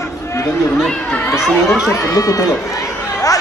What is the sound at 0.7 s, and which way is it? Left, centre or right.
Speech, centre.